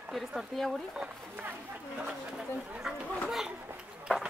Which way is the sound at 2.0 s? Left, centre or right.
Centre.